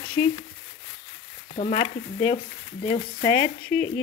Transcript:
Tomate deu 7 e.